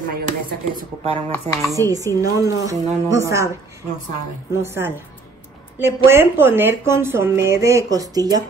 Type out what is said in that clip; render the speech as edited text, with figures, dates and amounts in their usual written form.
Mayonesa que se ocuparon hace años. Sí, si no, no sabe. No sabe. No sale. Le pueden poner consomé de costilla.